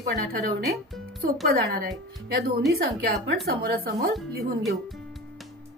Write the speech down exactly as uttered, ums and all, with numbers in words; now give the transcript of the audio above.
ठरवणे सोपं जाणार आहे. या दोन्ही संख्या आपण समोरासमोर लिहून घेऊ.